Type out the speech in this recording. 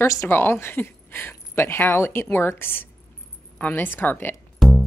First of all, but how it works on this carpet.